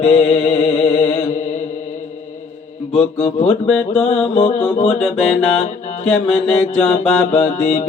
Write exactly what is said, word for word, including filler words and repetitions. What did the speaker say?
বুক ফুটবে তো মুখ ফুটবে না, কেমনে জবাব দিবে?